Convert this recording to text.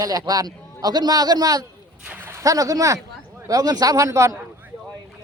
แหลกพันเอาขึ้นมาเอาขึ้นมา ท่านเอาขึ้นมาไปเอาเงิน3,000ก่อน